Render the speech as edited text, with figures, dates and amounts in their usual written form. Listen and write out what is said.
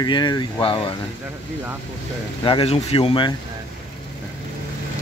Viene di qua, guarda. Di là forse. Là che xe un fiume.